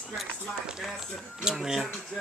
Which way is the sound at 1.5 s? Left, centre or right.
Centre.